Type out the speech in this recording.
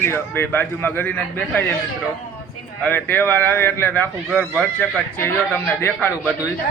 બે બાજુમાં કરીને જ બેઠા છે મિત્રો. હવે તહેવાર આવે એટલે આખું ઘર ભરચક જ છે. જો તમને દેખાડું બધું.